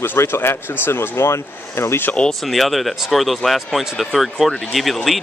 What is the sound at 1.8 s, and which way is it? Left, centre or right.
Speech, left.